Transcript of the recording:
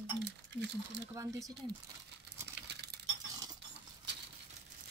Niching ka ban di si tem.